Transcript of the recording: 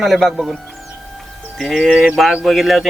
म्हणाले बाग बघून? ते बाग बघितल्यावर.